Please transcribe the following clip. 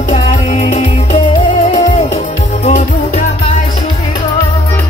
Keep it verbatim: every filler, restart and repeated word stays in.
Carente, ou nunca mais comigo.